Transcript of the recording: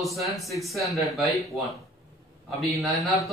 1600 by 1 அப்படின்னா என்ன அர்த்தம்?